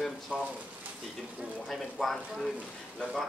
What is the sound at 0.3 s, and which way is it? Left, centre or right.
Speech, centre.